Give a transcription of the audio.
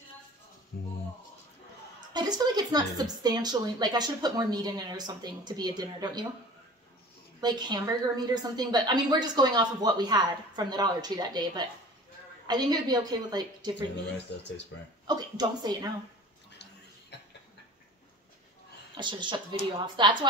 I just feel like it's not substantially, like I should have put more meat in it or something to be a dinner, don't you? Like hamburger meat or something. But I mean, we're just going off of what we had from the Dollar Tree that day, but I think it would be okay with like different meat. The rice does taste burnt. Okay, don't say it now. I should have shut the video off. That's why.